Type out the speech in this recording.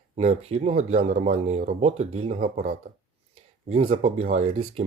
необхідного для нормальної роботи доїльного апарата. Він запобігає різким